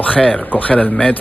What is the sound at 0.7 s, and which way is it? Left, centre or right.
Speech, left.